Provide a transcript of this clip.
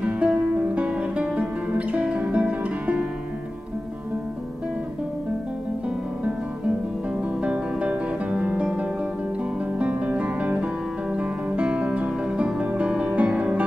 (no speech)